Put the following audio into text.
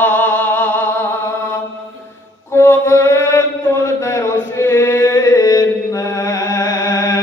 Cuvântul de rușine.